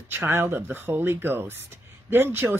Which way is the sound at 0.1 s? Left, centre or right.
Right.